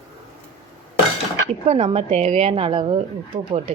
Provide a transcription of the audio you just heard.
இப்போ நம்ம தேவையான அளவு உப்பு போட்டு.